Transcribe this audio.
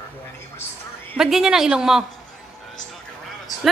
Ba't ganyan ang ilong mo?